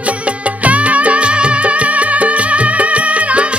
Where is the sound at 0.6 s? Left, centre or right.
Right.